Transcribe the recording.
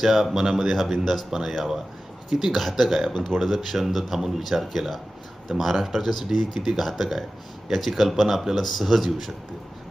मनामध्ये हा बिनधास्तपणा यावा, किती घातक आहे. आपण थोडं जर क्षण जर थांबून विचार केला तर महाराष्ट्राच्यासाठी ही किती घातक आहे याची कल्पना आपल्याला सहज येऊ शकते.